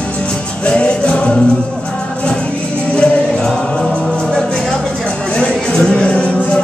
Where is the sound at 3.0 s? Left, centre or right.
Centre.